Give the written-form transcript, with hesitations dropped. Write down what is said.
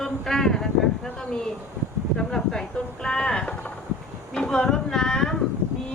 ต้นกล้านะคะ แล้วก็มี สำหรับใส่ต้นกล้า มีบัวรดน้ำมี